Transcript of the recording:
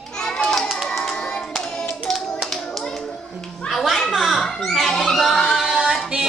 One more. Happy birthday.